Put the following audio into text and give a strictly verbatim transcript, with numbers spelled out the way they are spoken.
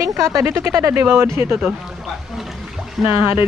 Tingkat tadi tuh kita ada di bawah di situ tuh. Nah, ada.